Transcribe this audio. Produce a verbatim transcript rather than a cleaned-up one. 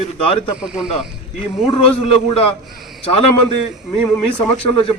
మీరు దారి తప్పకుండా ఈ మూడు రోజుల్లో కూడా చాలా మంది మేము మీ సమక్షంలో.